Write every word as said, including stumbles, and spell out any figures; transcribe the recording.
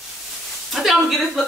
I think I'm gonna get this look.